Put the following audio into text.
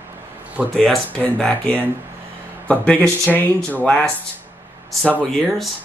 Put the S-pin back in. The biggest change in the last several years.